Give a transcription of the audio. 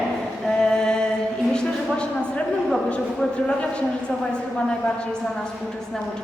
I myślę, że właśnie na Srebrnym Globie, że w ogóle trylogia księżycowa jest chyba najbardziej znana współczesnemu.